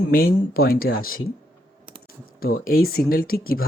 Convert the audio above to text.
Main পয়েন্টে আসি। তো এই সিগন্যালটি কীভাবে